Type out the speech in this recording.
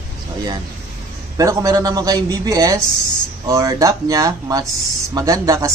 So, ayan. Pero kung meron naman kayong BBS or Daphnia, mas maganda kasi.